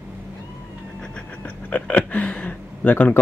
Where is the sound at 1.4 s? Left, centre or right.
Centre.